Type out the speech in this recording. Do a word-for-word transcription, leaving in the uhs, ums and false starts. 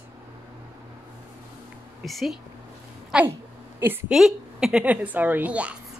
Is he? Ay, is he? Sorry. Yes.